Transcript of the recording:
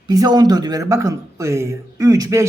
Bize 14'ü verir. Bakın 3, 5,